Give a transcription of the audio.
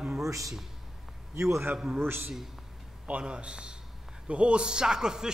Mercy. You will have mercy on us. The whole sacrificial